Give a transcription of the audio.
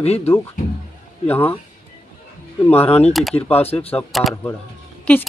भी दुख यहाँ महारानी की कृपा से सब पार हो रहा है। किस?